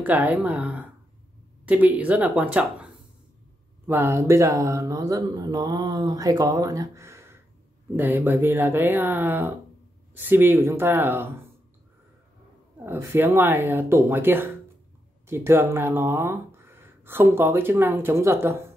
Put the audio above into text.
Cái mà thiết bị rất là quan trọng và bây giờ nó hay có các bạn nhé. Để bởi vì là cái CB của chúng ta ở phía ngoài tủ ngoài kia thì thường là nó không có cái chức năng chống giật đâu.